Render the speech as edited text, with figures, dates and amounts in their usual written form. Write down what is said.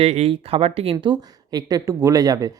এই খাবারটি কিন্তু একটু একটু গলে যাবে।